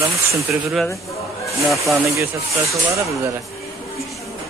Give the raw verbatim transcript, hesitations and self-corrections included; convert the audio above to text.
Tushuntirib beradi. Narxlarni ko'rsatib bersalar bizlarga.